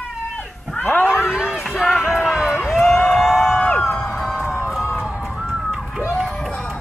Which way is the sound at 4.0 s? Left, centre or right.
Centre.